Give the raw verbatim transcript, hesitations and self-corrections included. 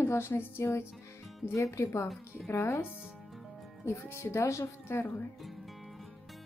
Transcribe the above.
Мы должны сделать две прибавки. Раз, и сюда же второй.